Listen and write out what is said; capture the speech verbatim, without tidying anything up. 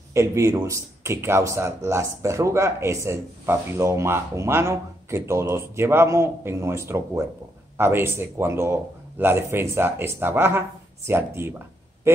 El virus que causa las verrugas es el papiloma humano que todos llevamos en nuestro cuerpo. A veces cuando la defensa está baja, se activa.